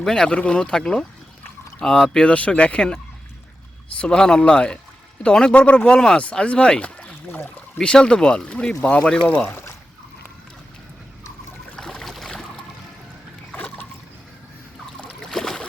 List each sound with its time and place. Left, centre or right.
0.0 s speech: centre; by 7.5 s left
7.8 s speech: centre; by 9.7 s left
11.8 s a sound: centre
15.3 s boat: centre